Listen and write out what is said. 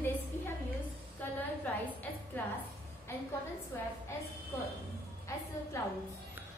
This we have used colored rice as grass and cotton swab as clouds.